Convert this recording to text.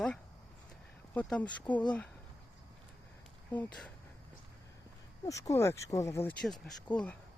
От там школа. От. Ну, школа як школа, величезна школа.